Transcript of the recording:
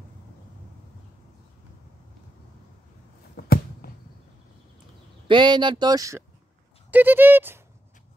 Pénaltoche. Tut.